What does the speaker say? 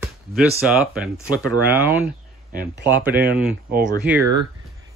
this up and flip it around and plop it in over here.